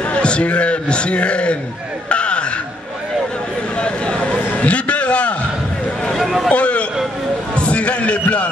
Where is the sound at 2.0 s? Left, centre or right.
Left.